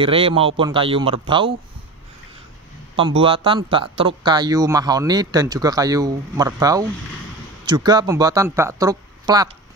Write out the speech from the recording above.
Maupun kayu merbau, pembuatan bak truk kayu mahoni dan juga kayu merbau, juga pembuatan bak truk plat.